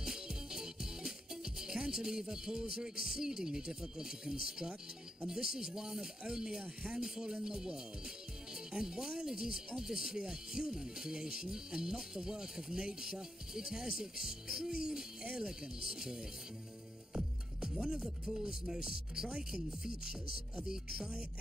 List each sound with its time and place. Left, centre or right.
0.0 s music: centre
2.7 s speech: centre
18.0 s speech: right